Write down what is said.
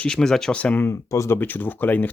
Szliśmy za ciosem po zdobyciu dwóch kolejnych.